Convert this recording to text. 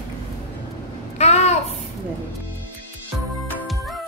S. Very.